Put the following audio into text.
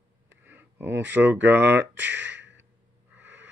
Also got.